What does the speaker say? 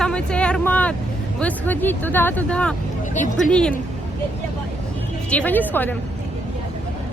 Саме цей аромат. Ви сходіть туди, туди. І блін. В Тіфані сходимо.